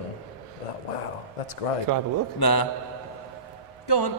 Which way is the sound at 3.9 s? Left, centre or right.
Left.